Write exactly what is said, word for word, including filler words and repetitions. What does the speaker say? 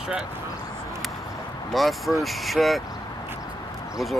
Track? My first track was on.